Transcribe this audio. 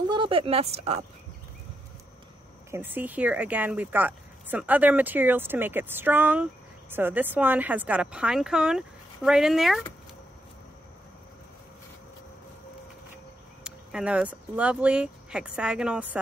little bit messed up. You can see here again, we've got some other materials to make it strong. So this one has got a pine cone right in there. And those lovely hexagonal.